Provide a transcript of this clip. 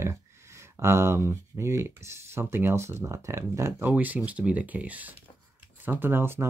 There. Maybe something else is not tabbed. That always seems to be the case. Something else not.